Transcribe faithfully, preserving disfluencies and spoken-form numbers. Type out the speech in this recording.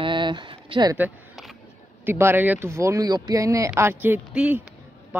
Ξέρετε, την παραλία του Βόλου, η οποία είναι αρκετή.